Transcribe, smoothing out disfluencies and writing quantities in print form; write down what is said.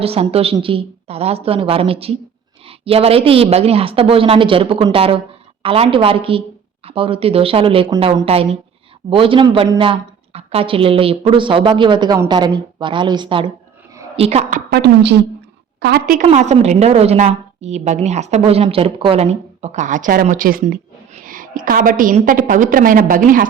సంతోషించి తథాస్తు అని వరమిచ్చి, ఎవరైతే ఈ భగిని హస్తభోజనాన్ని జరుపుకుంటారో అలాంటి వారికి అపవృత్తి దోషాలు లేకుండా ఉంటాయని, భోజనం వండిన అక్కా చెల్లెల్లో ఎప్పుడూ సౌభాగ్యవతిగా ఉంటారని వరాలు ఇస్తాడు. ఇక అప్పటి నుంచి కార్తీక మాసం రెండవ రోజున ఈ భగిని హస్తభోజనం జరుపుకోవాలని ఒక ఆచారం వచ్చేసింది. కాబట్టి ఇంతటి పవిత్రమైన భగిని హస్త